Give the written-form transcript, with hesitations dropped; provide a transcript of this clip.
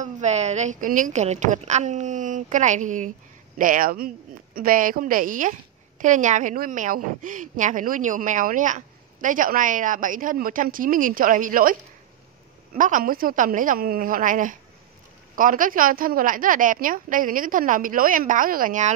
Về đây có những kiểu là chuột ăn cái này thì để về không để ý ấy. Thế là nhà phải nuôi mèo, nhà phải nuôi nhiều mèo đấy ạ. Đây chậu này là 7 thân 190.000, chậu này bị lỗi. Bác là muốn sưu tầm lấy dòng họ này này. Còn các thân còn lại rất là đẹp nhá. Đây là những thân nào bị lỗi em báo cho cả nhà.